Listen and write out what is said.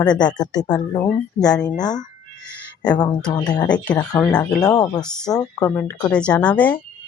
দেখাতে পারলুম জানি না, এবং তোমাদের ঘরে কীরকম লাগলো অবশ্য কমেন্ট করে জানাবে।